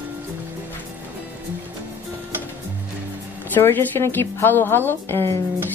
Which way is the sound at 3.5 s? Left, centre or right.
Left.